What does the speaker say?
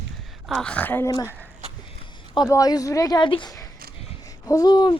Ah elime. Abi A101'e geldik. Oğlum.